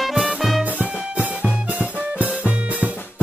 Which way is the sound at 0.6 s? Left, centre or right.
Right.